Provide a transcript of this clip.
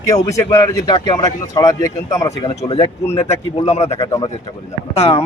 অভিষেক ব্যানার্জির ডাকে আমরা কিন্তু সাড়া দিয়ে কিন্তু আমরা সেখানে চলে যাই। কোন নেতা কি বললো আমরা দেখাতে আমরা চেষ্টা করি না।